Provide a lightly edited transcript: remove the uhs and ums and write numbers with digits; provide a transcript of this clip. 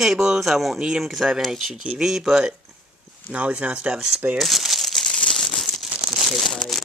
Cables, I won't need them because I have an HDTV, but it's always nice to have a spare. In case I